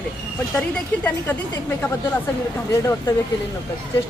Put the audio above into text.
पण तरी देखील त्यांनी कधीच एकमेकाबद्दल असं घाणेरडं वक्तव्य केलेलं नव्हतं. चेष्टा.